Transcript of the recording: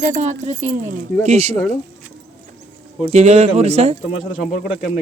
তো মাত্র 3 দিনে। কি? কিভাবে পরিচয়? তোমার সাথে সম্পর্কটা কেমনে?